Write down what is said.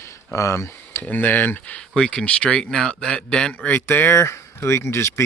And then we can straighten out that dent right there. We can just be